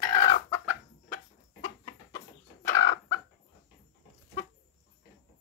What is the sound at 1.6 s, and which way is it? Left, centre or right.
Chicken, centre.